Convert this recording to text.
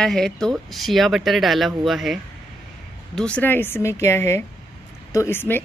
है तो shea butter डाला हुआ है। दूसरा इसमें क्या है तो इसमें